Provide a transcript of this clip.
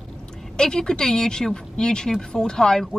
If you could do YouTube full time, would